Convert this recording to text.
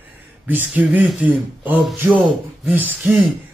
بیسکویتیم، آبجو، ویسکی.